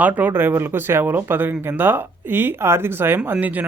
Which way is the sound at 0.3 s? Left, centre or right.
Right.